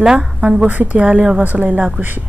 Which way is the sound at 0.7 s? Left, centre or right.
Right.